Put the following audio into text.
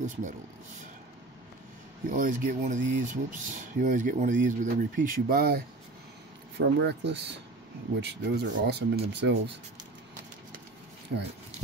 Metals. You always get one of these. Whoops. You always get one of these with every piece you buy from Reklez, which those are awesome in themselves. All right.